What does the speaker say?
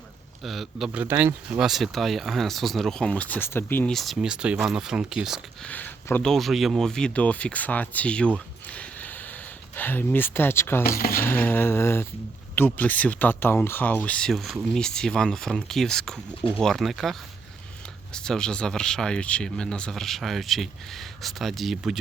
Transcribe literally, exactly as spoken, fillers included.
Е, Добрий день, вас вітає агентство з нерухомості «Стабільність», місто Івано-Франківськ. Продовжуємо відеофіксацію е, містечка з е, дуплексів та таунхаусів в місті Івано-Франківськ в Угорниках. Ось це вже завершаючий, ми на завершаючій стадії будівництва.